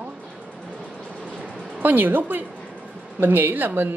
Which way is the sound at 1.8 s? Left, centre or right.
Right.